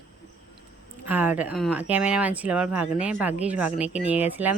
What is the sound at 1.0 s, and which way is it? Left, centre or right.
Speech, centre.